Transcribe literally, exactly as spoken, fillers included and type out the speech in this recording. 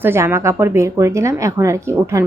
জামা কাপড় বের করে দিলাম, এখন আর কি উঠান।